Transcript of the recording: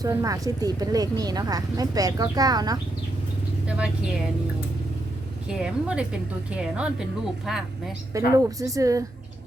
ส่วนมากสิตีเป็นเลขนี่เนาะค่ะ ไม่8ก็9เนาะ แต่ว่าแขนี่แขมันบ่ได้เป็นตัวแขเนาะมันเป็นรูปภาพไหม เป็นรูปซื่อ